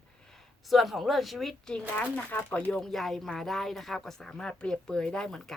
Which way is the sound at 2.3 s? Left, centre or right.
Left.